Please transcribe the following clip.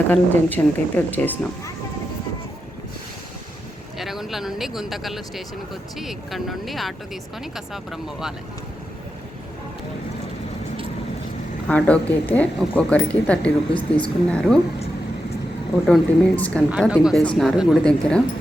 గుంతకల్ జంక్షన్కి అయితే వచ్చేసినాం. ఎర్రగుంట్ల నుండి గుంతకల్లు స్టేషన్కి వచ్చి ఇక్కడ నుండి ఆటో తీసుకొని కసాపురం పోవాలి. ఆటోకి అయితే ఒక్కొక్కరికి 30 రూపీస్ తీసుకున్నారు. ఓ 20 మినిట్స్కి అంతా దింపేసినారు గుడి దగ్గర.